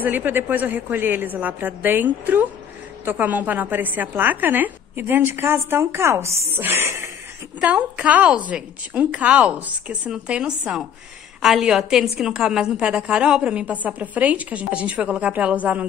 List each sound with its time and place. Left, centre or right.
0.0 s a woman's voice: right
6.6 s a sound: right
7.6 s a woman's voice: right
11.4 s a woman's voice: centre; by 15.9 s right